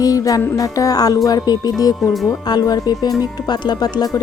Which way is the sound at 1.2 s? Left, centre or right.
Left.